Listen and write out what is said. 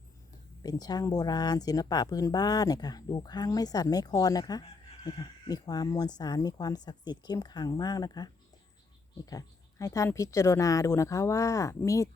เป็นช่างโบราณศิลปะพื้นบ้านเนี่ยค่ะ ดูข้างไม่สั่นไม่คลอนนะคะนี่ค่ะ มีความมวลสารมีความศักดิ์สิทธิ์เข้มขลังมากนะคะ นี่ค่ะ ให้ท่านพิจารณาดูนะคะว่ามีด